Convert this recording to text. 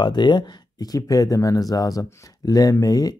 İfadeye 2P demeniz lazım. LM'yi.